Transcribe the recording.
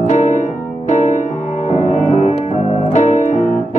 (no speech)